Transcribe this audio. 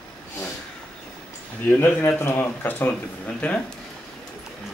అది ఎన్నో తినేస్తున్నావు, కష్టం అవుతుంది ఇప్పుడు, అంతేనా?